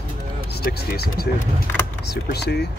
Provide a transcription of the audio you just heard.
Stick's decent too. Super C.